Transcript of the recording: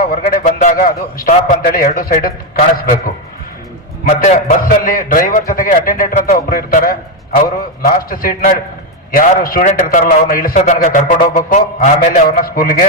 ಹೊರಗಡೆ ಬಂದಾಗ ಅದು ಸ್ಟಾಪ್ ಅಂತೇಳಿ ಎರಡು ಸೈಡ್ ಕಾಣಿಸ್ಬೇಕು. ಮತ್ತೆ ಬಸ್ಸಲ್ಲಿ ಡ್ರೈವರ್ ಜೊತೆಗೆ ಅಟೆಂಡೆಂಟ್ ಅಂತ ಒಬ್ರು ಇರ್ತಾರೆ. ಅವರು ಲಾಸ್ಟ್ ಸೀಟ್ ನ ಯಾರು ಸ್ಟೂಡೆಂಟ್ ಇರ್ತಾರಲ್ಲ, ಅವ್ರನ್ನ ಇಳಿಸೋ ತನಕ ಕರ್ಕೊಂಡು ಹೋಗ್ಬೇಕು. ಆಮೇಲೆ ಅವ್ರನ್ನ ಸ್ಕೂಲ್ಗೆ.